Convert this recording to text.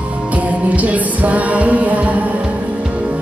Can you just smile?